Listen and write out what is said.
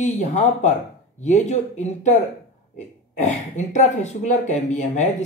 यहाँ पर ये जो इंट्राफेसिकुलर कैम्बियम है,